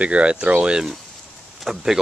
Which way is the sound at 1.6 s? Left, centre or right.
Centre.